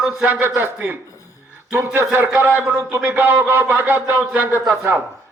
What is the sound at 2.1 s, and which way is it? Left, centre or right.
A man's voice, right.